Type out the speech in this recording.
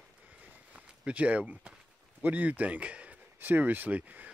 But yeah, what do you think? Seriously.